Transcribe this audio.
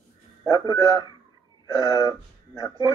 Tako da, na koji